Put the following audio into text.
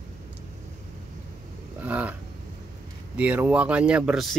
Nah, di ruangannya bersih.